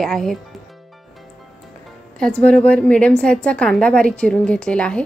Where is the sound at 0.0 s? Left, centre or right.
Centre.